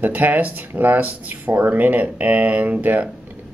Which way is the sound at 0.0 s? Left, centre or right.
Right.